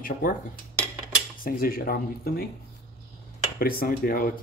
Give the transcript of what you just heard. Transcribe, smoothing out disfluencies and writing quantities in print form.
A porca, sem exagerar muito também. A pressão ideal aqui.